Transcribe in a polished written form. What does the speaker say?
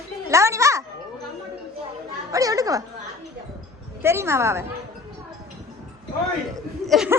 லவணி வா, ஓடி ஒடுக்க வா. தெரியுமா வா அவ?